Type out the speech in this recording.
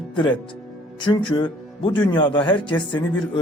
Et. Çünkü bu dünyada herkes seni bir